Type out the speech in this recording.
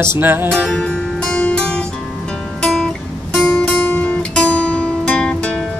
Night.